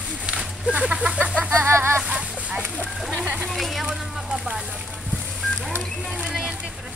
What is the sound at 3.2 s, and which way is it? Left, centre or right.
Speech, right.